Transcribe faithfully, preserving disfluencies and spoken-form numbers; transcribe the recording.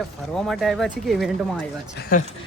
ફરવા માટે આવ્યા છે કે ઇવેન્ટમાં આવ્યા છે?